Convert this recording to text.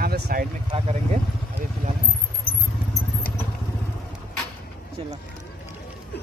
यहाँ पे साइड में खड़ा करेंगे अभी फिलहाल में। चलो।